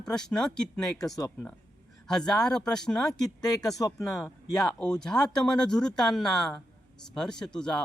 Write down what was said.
प्रश्न कित्येक स्वप्न, हजार प्रश्न कित्येक स्वप्न, या ओझात मन झुरताना स्पर्श तुझा.